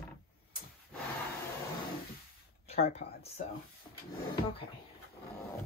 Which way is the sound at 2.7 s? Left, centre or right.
Left.